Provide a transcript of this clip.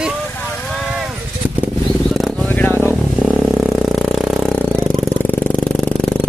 केटा।